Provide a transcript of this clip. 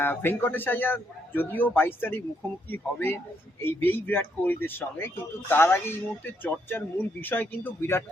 ভেঙ্কটেশ আইয়ার যদিও 22 তারিখ মুখোমুখি হবে এই বিরাট কোহলিদের সঙ্গে, কিন্তু তার আগে এই মুহূর্তে চর্চার মূল বিষয় কিন্তু বিরাট।